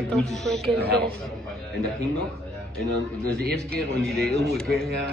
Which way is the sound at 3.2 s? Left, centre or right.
Right.